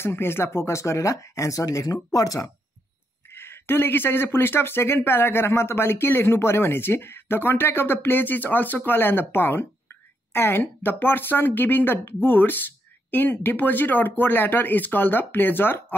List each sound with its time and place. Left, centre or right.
0.0 s speech: left
3.3 s speech: left